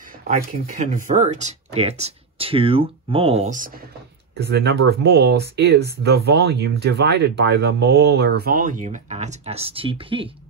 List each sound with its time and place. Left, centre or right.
0.3 s speech: right
4.4 s speech: right; by 10.3 s centre